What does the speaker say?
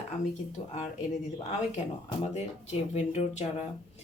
আমি কিন্তু আর এনে দিতে, আমি কেন, আমাদের যে ভেন্ডর যারা।